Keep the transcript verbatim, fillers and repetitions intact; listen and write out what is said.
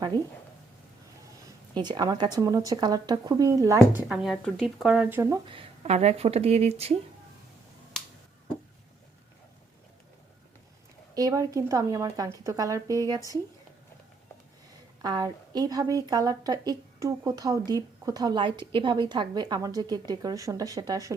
পারি। এই যে আমার কাছে মনে হচ্ছে কালারটা খুবই লাইট, আমি আর একটু ডিপ করার জন্য আরও এক ফোঁটা দিয়ে দিচ্ছি। এবার কিন্তু আমি আমার কাঙ্ক্ষিত কালার পেয়ে গেছি। আর এইভাবেই কালারটা একটু কোথাও ডিপ কোথাও লাইট এভাবেই থাকবে। আমার যে কেক ডেকোরেশনটা সেটা আসলে।